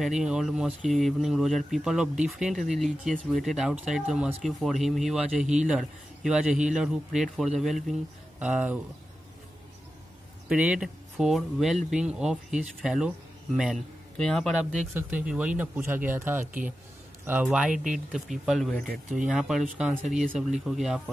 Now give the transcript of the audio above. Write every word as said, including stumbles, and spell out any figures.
Very old mosque evening rosary. People of different religions waited outside the mosque for him. He was a healer. He was a healer who prayed for the well-being, uh, prayed for well-being of his fellow man. तो यहाँ पर आप देख सकते हो कि वही ना पूछा गया था कि why did the people waited. तो यहाँ पर उसका आंसर ये सब लिखोगे आप।